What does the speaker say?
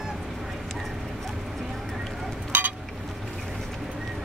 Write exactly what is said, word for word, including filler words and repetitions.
(no speech)